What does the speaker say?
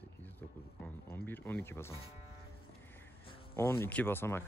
8, 9, 10, 11, 12 basamak. 12 basamak.